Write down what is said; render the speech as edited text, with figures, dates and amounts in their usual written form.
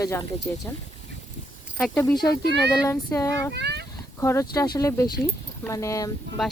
জানতে চেয়েছেন। একটা বিষয় কি, নেদারল্যান্ডসে খরচটা আসলে বেশি, মানে।